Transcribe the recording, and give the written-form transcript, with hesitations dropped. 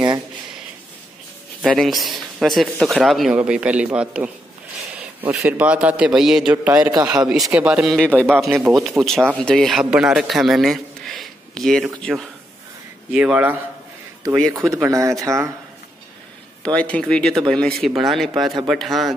है। बेरिंग्स वैसे तो ख़राब नहीं होगा भाई पहली बात तो। और फिर बात आते भाई ये जो टायर का हब, इसके बारे में भी भाई आपने बहुत पूछा। जो ये हब बना रखा है मैंने, ये रुक जो ये वाला, तो भाई ये खुद बनाया था। तो I think video तो भाई मैं इसकी बना नहीं पाया था, बट हाँ।